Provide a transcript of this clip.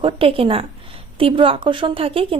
টেকে না। তীব্র আকর্ষণ থাকে।